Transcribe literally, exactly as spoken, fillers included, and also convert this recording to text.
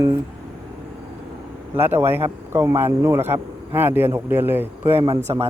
รัดเอาไว้ครับ ก็ประมาณนู่นแหละครับห้าเดือนหกเดือนเลย เพื่อให้มันสมาน